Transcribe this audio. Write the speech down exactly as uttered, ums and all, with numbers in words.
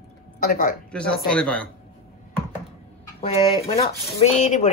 Olive oil. Drizzle olive oil. We're, we're not really worried.